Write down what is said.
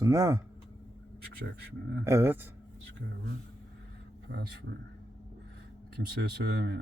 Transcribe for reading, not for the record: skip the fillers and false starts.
Değil mi? Çıkacak şimdi. Evet. Discover. Password. Kimseye söylemeyin.